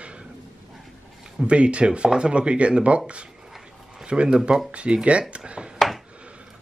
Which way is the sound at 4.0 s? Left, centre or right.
Centre.